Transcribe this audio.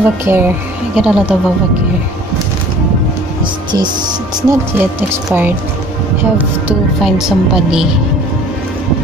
Ovacare. I get a lot of Ovacare. Is this? It's not yet expired. Have to find somebody.